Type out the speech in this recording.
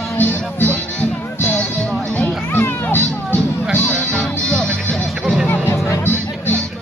5, 6, 7, 8. And rock step.